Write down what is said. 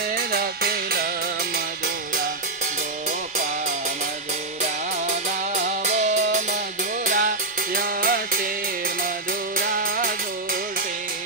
Akhil Madhura ગોપા Madhura ગાવો Madhura યશિર્મધુરા.